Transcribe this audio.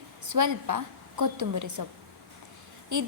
ಸ್ವಲ್ಪ ಕೊತ್ತಂಬರಿ ಸೊಪ್ಪು.